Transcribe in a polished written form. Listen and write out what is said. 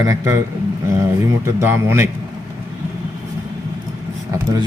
একটা রিমোটের দাম অনেক। আপনারা।